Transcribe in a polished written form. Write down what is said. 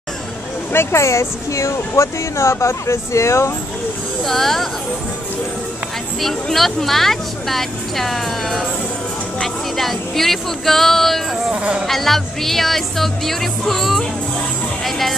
May I ask you, what do you know about Brazil? Well, I think not much, but I see that beautiful girls. I love Rio, it's so beautiful. And I